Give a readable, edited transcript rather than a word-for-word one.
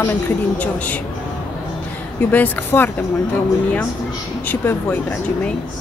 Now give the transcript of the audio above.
Oameni credincioși. Iubesc foarte mult România și pe voi, dragii mei.